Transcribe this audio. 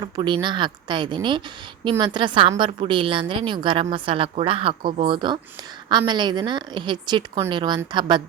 ಪುಡಿನ ಹಾಕ್ತಾಯಿದ್ದೀನಿ. ನಿಮ್ಮ ಹತ್ರ ಸಾಂಬಾರು ಪುಡಿ ಇಲ್ಲಾಂದರೆ ನೀವು ಗರಂ ಮಸಾಲ ಕೂಡ ಹಾಕ್ಕೋಬಹುದು. ಆಮೇಲೆ ಇದನ್ನು ಹೆಚ್ಚಿಟ್ಕೊಂಡಿರುವಂಥ.